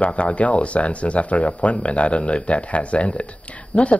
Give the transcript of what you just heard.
Back our girls, and since after your appointment, I don't know if that has ended. Not at